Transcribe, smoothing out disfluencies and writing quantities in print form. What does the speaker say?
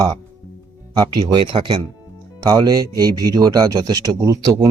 আপনি হয়ে থাকেন, তাহলে এই ভিডিওটা যথেষ্ট গুরুত্বপূর্ণ।